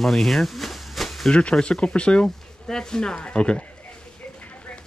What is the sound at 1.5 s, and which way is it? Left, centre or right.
Speech, left.